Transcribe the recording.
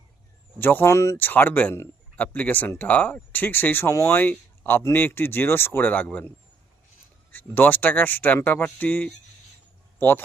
যখন ছাড়বেন অ্যাপ্লিকেশনটা, ঠিক সেই সময় আপনি একটি জেরক্স করে রাখবেন। 10 টাকার স্ট্যাম্প পেপারটি।